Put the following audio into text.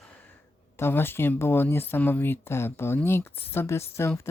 To właśnie było niesamowite, bo nikt sobie z tym